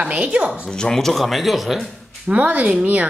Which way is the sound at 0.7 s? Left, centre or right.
Centre.